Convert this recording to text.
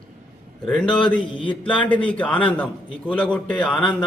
రెండవది, ఇట్లాంటి నీకు ఆనందం, ఈ కూలగొట్టే ఆనందం.